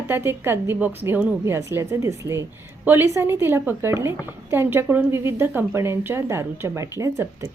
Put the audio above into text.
हातात एक कागदी बॉक्स घेऊन उभी असल्याचे दिसले. पोलिसांनी तिला पकडले. त्यांच्याकडून विविध कंपन्यांच्या दारूच्या बाटल्या जप्त.